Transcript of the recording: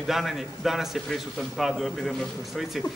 Danas je prisutan pad u epidemiološkoj slici.